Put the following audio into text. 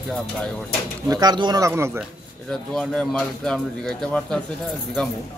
আমরা আই করছি। মানে কার দোকানে আগুন লাগছে? এটা দোকানের মালিকরা আমরা জিগাইতে পারতাছি না, জিগামু।